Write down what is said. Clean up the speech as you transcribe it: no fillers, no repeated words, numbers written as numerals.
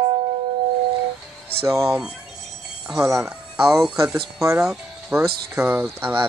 So, hold on. I'll cut this part out first because I'm at